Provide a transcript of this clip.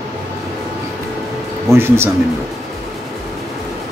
Bonjou zanmi m yo.